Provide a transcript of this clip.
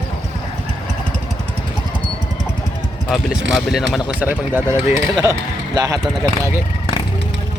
Mabilis mabili ng manok na saray pag dadala din. Lahat na agad lagi.